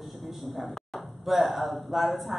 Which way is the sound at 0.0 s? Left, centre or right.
Centre.